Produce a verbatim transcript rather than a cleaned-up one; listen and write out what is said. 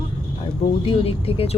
আর বৌদি ওদিক থেকে।